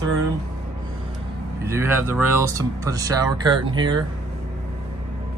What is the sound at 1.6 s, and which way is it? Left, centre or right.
Speech, centre.